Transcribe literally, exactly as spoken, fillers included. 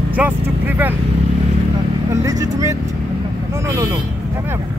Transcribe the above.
Just to prevent a legitimate, no, no, no, no, M M.